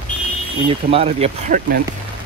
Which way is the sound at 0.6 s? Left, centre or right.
Centre.